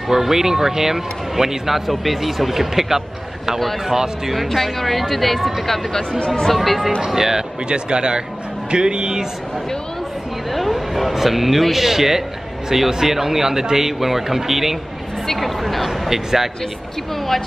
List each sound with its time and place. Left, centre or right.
0.1 s a man's voice: centre
4.7 s speech: centre
6.1 s speech: left
6.5 s speech: centre
7.2 s a man's voice: centre
7.6 s speech: right
10.5 s a sound: centre
11.1 s a man's voice: centre
15.2 s speech: centre
16.1 s a man's voice: centre